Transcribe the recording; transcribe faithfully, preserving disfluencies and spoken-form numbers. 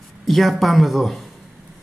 Για πάμε εδώ.